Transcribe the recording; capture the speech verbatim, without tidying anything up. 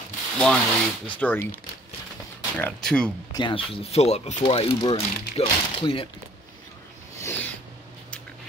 Laundry is dirty. I got two canisters to fill up before I Uber and go clean it.